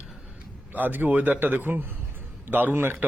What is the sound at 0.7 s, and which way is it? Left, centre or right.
Speech, right.